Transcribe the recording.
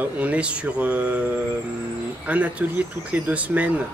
On est sur un atelier toutes les 2 semaines.